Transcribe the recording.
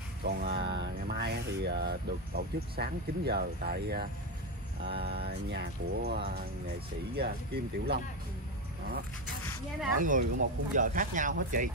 Còn ngày mai thì được tổ chức sáng 9 giờ tại nhà của nghệ sĩ Kim Tiểu Long. Đó. Mỗi người có một khung giờ khác nhau hết chị.